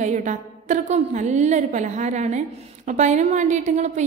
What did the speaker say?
കഴിയും കേട്ടോ. അത്രക്കും നല്ലൊരു പലഹാരമാണ്. അപ്പോൾ അതിനും വേണ്ടിയിട്ട് നിങ്ങളിപ്പോൾ